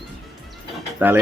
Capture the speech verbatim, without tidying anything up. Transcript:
Täällä.